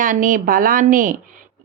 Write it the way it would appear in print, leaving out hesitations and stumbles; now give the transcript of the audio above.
బలాన్ని.